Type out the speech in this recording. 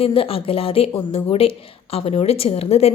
നിന്ന് അകലാതെ ഒന്നുകൂടെ അവനോട് ചേർന്ന് തന്നെ.